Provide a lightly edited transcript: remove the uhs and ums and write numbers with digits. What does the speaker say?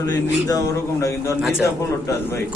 নিদা ওরকম না, কিন্তু নিদা ফ্লোর টাচ ভাই।